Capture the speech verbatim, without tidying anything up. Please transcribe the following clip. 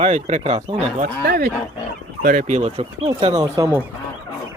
Прекрасно. У нас двадцять дев'ять перепілочок. Ну, це на усьому.